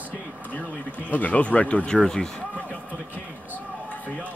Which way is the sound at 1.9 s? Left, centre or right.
Centre.